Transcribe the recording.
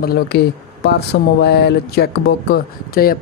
مطلب کہ purse, mobile, cheque book چاہے۔